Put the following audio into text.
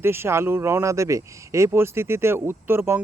উদ্দেশ্যে আলু রওনা দেবে। এই পরিস্থিতিতে উত্তরবঙ্গ।